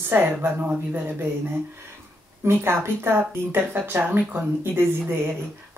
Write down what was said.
Servano a vivere bene. Mi capita di interfacciarmi con i desideri.